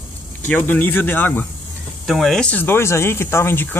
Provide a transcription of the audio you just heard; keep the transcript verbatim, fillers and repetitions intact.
Que é o do nível de água. Então é esses dois aí que estavam indicando.